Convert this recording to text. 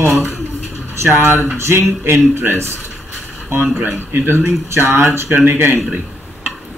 Charging interest on drawing, interest charge करने का entry.